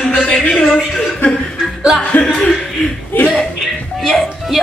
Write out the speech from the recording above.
Serius. Lah. Ya.